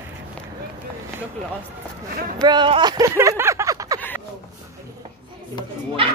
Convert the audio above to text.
Look lost. Bro.